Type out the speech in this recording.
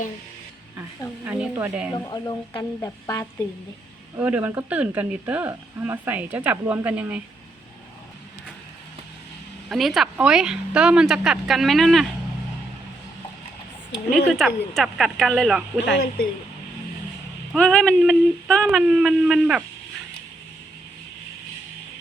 อ่ะ อันนี้ตัวแดง ลองเอาลงกันแบบปลาตื่นเลย เออเดี๋ยวมันก็ตื่นกันดิเตอร์เอามาใส่จะจับรวมกันยังไง อันนี้จับโอ๊ยเตอร์มันจะกัดกันไหมนั่นน่ะ อันนี้คือจับกัดกันเลยเหรออุ้ยตาย น้ำเงินตื่น เฮ้ยเฮ้ยมันเตอร์มันแบบ